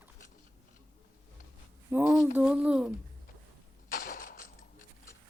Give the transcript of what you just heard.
Ne oldu oğlum?